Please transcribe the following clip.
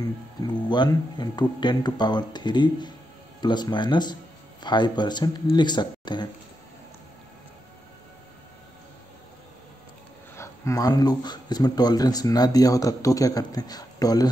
1 into 10 to power 3 plus minus 5% लिख सकते हैं। मान लो इसमें टॉलरेंस ना दिया होता तो क्या करते हैं, टॉलरेंस।